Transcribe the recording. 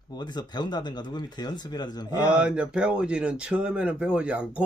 뭐 어디서 배운다든가 누구 밑에 연습이라도 좀 해야. 아, 이제 배우지는 처음에는 배우지 않고.